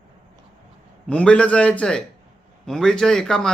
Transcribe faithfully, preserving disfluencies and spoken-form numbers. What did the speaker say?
मुंबईला जायचं आहे. मुंबईच्या एका.